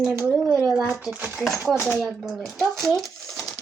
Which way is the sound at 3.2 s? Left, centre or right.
Centre.